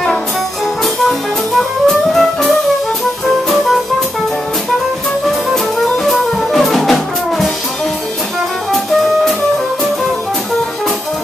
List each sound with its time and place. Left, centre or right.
1.9 s music: centre
6.0 s music: centre